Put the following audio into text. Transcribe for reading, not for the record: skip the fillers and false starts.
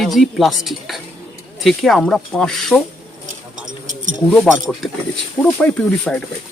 KG plastic থেকে আমরা 500 গুঁড়ো বার করতে পেরেছি, পুরো প্রায় পিউরিফাইড হয়ে।